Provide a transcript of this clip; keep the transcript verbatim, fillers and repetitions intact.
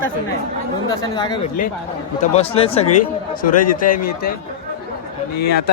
दोन तासांनी जागा भेटली. इथं बसलेत सगळी. सूरज इथे आहे, मी इथे आणि आता.